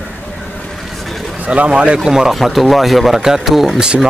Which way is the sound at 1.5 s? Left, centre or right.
Right.